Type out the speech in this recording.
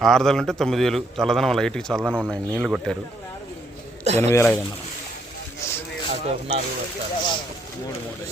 ఆరుదలు ఉంటే 9,000. చల్లదనం లైట్కి చల్లదనం ఉన్నాయి, నీళ్లు కొట్టారు. 8,500. అటు ఒక నాలుగు వస్తారు. మూడు మూడు.